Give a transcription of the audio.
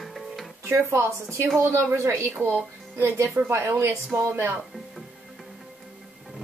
True or false? If two whole numbers are equal, then they differ by only a small amount.